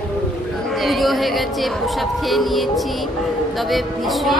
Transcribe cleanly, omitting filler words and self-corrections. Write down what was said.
পুজো হয়ে গেছে, প্রসাদ খেয়ে নিয়েছি। তবে ভীষণ।